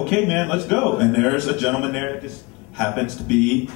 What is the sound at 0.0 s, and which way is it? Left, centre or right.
A man's voice, centre.